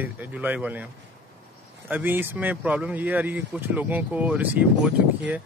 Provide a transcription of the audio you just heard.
जुलाई वाले हैं। अभी इसमें प्रॉब्लम ये आ रही है कि कुछ लोगों को रिसीव हो चुकी है।